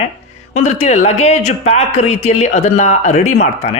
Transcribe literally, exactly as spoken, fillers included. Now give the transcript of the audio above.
ಒಂದು ರೀತಿಯ luggage pack ರೀತಿಯಲ್ಲಿ ಅದನ್ನ ರೆಡಿ ಮಾಡ್ತಾನೆ.